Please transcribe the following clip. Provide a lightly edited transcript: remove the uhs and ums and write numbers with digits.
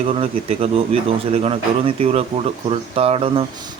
करून कित्येक विध्वंसले गण करुनी तीव्र खुरताडन.